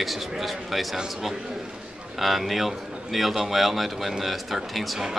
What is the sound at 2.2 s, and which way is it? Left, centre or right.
Speech, centre.